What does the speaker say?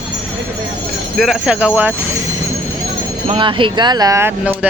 Dira sa gawas, mga higala, no.